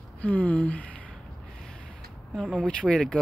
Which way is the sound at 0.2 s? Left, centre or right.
Left.